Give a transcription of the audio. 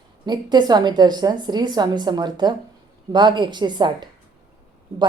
नित्य स्वामी दर्शन, श्री स्वामी समर्थ, भाग 160.